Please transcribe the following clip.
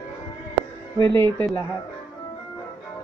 Related lahat.